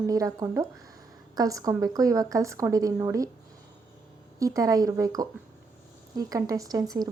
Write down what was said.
ನೀರು ಹಾಕ್ಕೊಂಡು ಕಲಿಸ್ಕೊಬೇಕು. ಇವಾಗ ಕಲಿಸ್ಕೊಂಡಿದ್ದೀನಿ ನೋಡಿ, ಈ ಥರ ಇರಬೇಕು, ಈ ಕನ್ಸಿಸ್ಟೆನ್ಸಿ.